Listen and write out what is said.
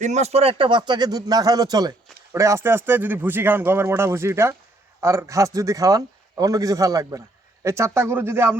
3 মাস পরে একটা বাচ্চাকে দুধ না খাওয়ালেও চলে। ওটা আস্তে আস্তে যদি ভুসি খাওয়ান, গমের মোটা ভুসিটা আর ঘাস যদি খাওয়ান, অন্য কিছু খাওয়া লাগবে না। এই 4টা গরু যদি আপনি